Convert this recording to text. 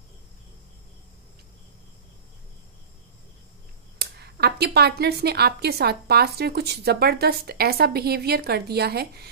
आपके पार्टनर्स ने आपके साथ पास्ट में कुछ जबरदस्त ऐसा बिहेवियर कर दिया है।